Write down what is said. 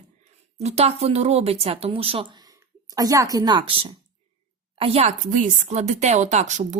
Ну так воно робиться, тому що, а як інакше? А як ви складете отак, щоб